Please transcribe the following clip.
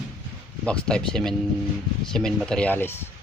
Box type cement materials.